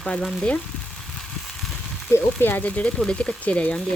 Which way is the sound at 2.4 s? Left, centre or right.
Left.